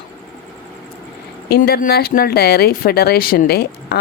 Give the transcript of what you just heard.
international diary ഫെഡറേഷന്റെ